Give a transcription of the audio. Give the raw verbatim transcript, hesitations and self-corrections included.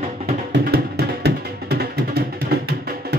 (no speech)